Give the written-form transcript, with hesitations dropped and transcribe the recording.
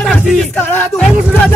Aqui. Descarado.